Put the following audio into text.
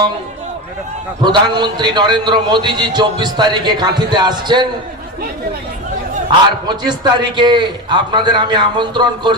প্রধানমন্ত্রী নরেন্দ্র মোদীজি 24 তারিখে কাঁথিতে আসছেন, আর 25 তারিখে আপনাদের আমি আমন্ত্রণ করছি।